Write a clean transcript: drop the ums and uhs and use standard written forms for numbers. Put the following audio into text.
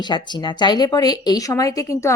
মেশাচ্ছি না। চাইলে পরে এই সময়তে কিন্তু।